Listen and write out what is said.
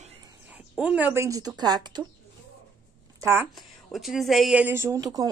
O meu bendito cacto, tá? Utilizei ele junto com